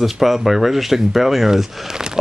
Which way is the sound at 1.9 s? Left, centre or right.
Centre.